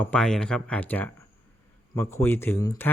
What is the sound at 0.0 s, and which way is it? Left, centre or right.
Speech, centre.